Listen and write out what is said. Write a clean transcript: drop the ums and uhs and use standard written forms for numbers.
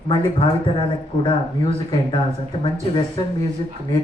మళ్ళీ భావితరాలకు కూడా music and dance అంటే మంచి వెస్ట్రన్ మ్యూజిక్.